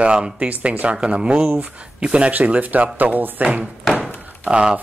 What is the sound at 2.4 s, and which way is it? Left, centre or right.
Speech, right.